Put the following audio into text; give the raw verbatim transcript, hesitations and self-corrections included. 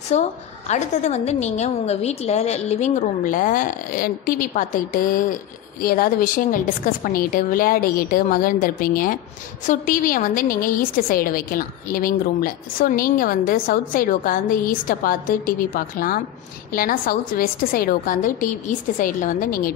So அடுத்தது வந்து நீங்கள் உங்கள் வீட்டில் லிவிங் ரூமில் டிவி பார்த்துக்கிட்டு ஏதாவது விஷயங்கள் டிஸ்கஸ் பண்ணிக்கிட்டு விளையாடிக்கிட்டு மகிழ்ந்திருப்பீங்க. ஸோ டிவியை வந்து நீங்கள் ஈஸ்ட் சைடு வைக்கலாம் லிவிங் ரூமில். ஸோ நீங்கள் வந்து சவுத் சைடு உட்காந்து ஈஸ்ட்டை பார்த்து டிவி பார்க்கலாம். இல்லைனா south west side உட்காந்து டி ஈஸ்ட் சைடில் வந்து நீங்கள்.